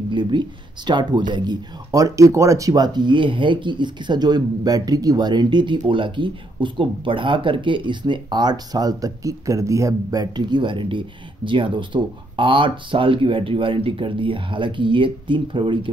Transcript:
Delivery start हो जाएगी। और एक और अच्छी बात ये है कि इसके साथ जो बैटरी की वारंटी थी ओला की, उसको बढ़ा करके इसने 8 साल तक की कर दी है बैटरी की वारंटी। जी हाँ दोस्तों, 8 साल की बैटरी वारंटी कर दी है। हालांकि ये 3 फरवरी के